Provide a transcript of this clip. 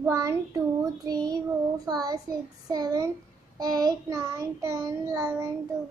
1 2 3 4 5 6 7 8 9 10 11 12.